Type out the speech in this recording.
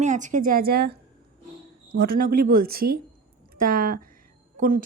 আমি আজকে যা যা ঘটনাগুলি বলছি তা কোনটি।